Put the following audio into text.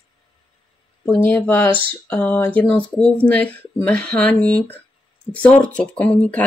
Ponieważ jedną z głównych mechanik, wzorców komunikacji.